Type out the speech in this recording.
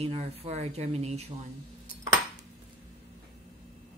For germination.